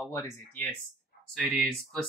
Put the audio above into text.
What is it? Yes. So it is.